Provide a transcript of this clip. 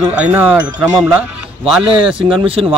అయిన క్రమంలో వాళ్ళే సింగల్ మిషన్.